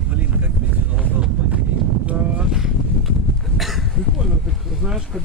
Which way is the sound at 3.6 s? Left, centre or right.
Centre.